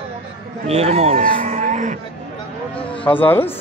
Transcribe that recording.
Yerim oğlu. Pazarız?